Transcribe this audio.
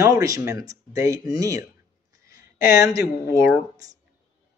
Nourishment they need. And the words.